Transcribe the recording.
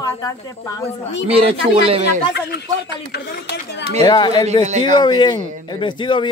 Bastante panza. Mire, chule, ve. La panza no importa, lo importante es que él te va. Mire, chule, el vestido bien, el vestido bien.